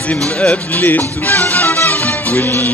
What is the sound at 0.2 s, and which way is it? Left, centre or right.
Speech, centre.